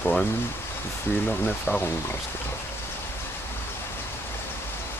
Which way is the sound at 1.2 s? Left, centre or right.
Centre.